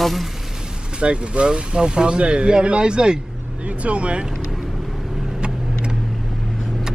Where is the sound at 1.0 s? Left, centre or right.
Right.